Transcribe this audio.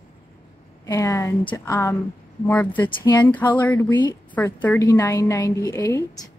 And more of the tan colored wheat for $39.98.